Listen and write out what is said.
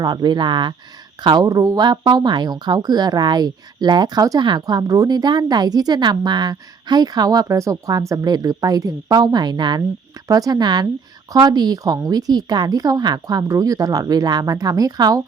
ลอดเวลา เขารู้ว่าเป้าหมายของเขาคืออะไร และเขาจะหาความรู้ในด้านใดที่จะนำมาให้เขาประสบความสำเร็จหรือไปถึงเป้าหมายนั้น เพราะฉะนั้นข้อดีของวิธีการที่เขาหาความรู้อยู่ตลอดเวลา มันทำให้เขา